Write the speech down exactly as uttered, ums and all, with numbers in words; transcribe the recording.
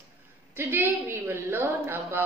Today we will learn about